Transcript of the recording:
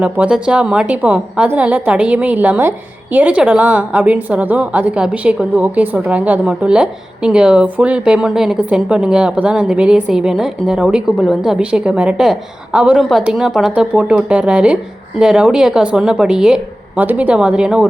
புதைச்சா மாட்டிப்போம், அதனால தடையுமே இல்லாமல் எரிச்சிடலாம் அப்படின்னு சொன்னதும் அதுக்கு அபிஷேக் வந்து ஓகே சொல்கிறாங்க. அது மட்டும் இல்லை, நீங்கள் ஃபுல் பேமெண்ட்டும் எனக்கு சென்ட் பண்ணுங்கள், அப்போ தான் நான் இந்த வேலையை செய்வேன்னு இந்த ரவுடி கும்பல் வந்து அபிஷேக்கை மிரட்ட அவரும் பார்த்திங்கன்னா பணத்தை போட்டு விட்டுறாரு. இந்த ரவுடி அக்கா சொன்னபடியே மதுமிதா மாதிரியான ஒரு